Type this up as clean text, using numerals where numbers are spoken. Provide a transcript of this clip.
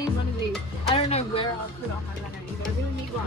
Need one of these. I don't know where I'll put it on my vanity, but I really need one.